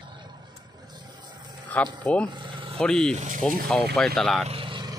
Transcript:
ครับผม พอดีผมเข้าไปตลาด